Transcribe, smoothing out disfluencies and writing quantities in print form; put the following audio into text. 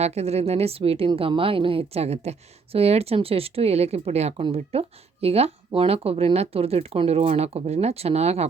ಹಾಕಿದ್ರಿಂದನೇ ಸ್ವೀಟಿನ ಘಮ ಇನ್ನೂ ಹೆಚ್ಚಾಗುತ್ತೆ. ಸೊ 2 ಚಮಚಷ್ಟು ಏಲಕ್ಕಿ ಪುಡಿ ಹಾಕ್ಕೊಂಡ್ಬಿಟ್ಟು ಈಗ ಒಣ ಕೊಬ್ಬರಿನ ತುರಿದಿಟ್ಕೊಂಡಿರೋ ಒಣ ಕೊಬ್ಬರಿನ ಚೆನ್ನಾಗಿ.